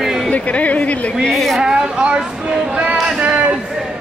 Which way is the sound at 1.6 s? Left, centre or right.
Centre.